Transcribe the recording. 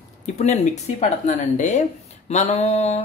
ఇప్పుడు నేను మిక్సీ పడుతున్నానండి. మనం